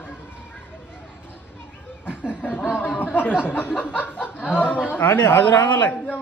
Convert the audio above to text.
अनि हजुरआमालाई।